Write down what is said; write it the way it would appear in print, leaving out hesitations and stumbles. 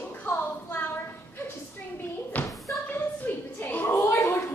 Cauliflower, crunchy string beans, and succulent sweet potatoes.